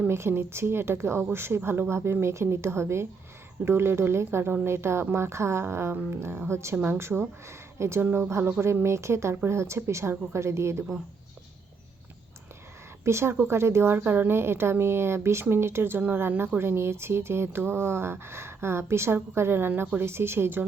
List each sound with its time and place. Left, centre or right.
0.1 s speech: right
13.1 s speech: right